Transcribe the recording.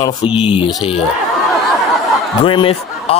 For years, hell. Grimmeth.